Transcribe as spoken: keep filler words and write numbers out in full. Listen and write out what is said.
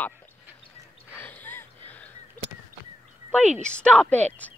Lady, stop it!